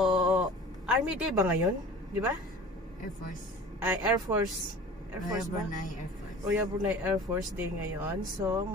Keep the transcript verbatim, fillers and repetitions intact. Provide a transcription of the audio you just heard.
Army Day ba ngayon? Di ba? Air Force. Ay, Air Force. Air Force ba? Royal Brunei Air Force. Royal Brunei Air Force Day ngayon. So,